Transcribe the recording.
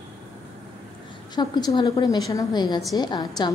সব কিছু ভালো করে মেশানো হয়ে গেছে। আর।